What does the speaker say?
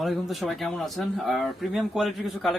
আলাইকুম। তো সবাই কেমন আছেন? আর প্রিমিয়াম কোয়ালিটির কিছু।